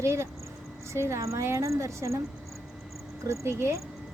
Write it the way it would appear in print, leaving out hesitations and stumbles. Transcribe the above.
Shri Ramayanam Darshanam ಕೃತಿಗೆ.